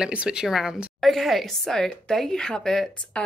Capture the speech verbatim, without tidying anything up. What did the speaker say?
Let me switch you around. Okay, so there you have it.